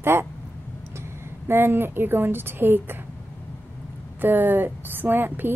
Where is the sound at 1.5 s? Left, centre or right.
Right.